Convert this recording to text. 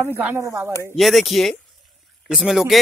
ये देखिए, इसमें लोकेश।